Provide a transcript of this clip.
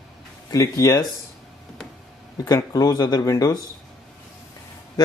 Click yes. You can close other windows.